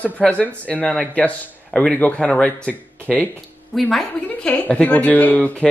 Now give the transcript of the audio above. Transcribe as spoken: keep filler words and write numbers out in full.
Some presents, and then I guess, are we gonna go kind of right to cake? We might, we can do cake. I think we'll do cake.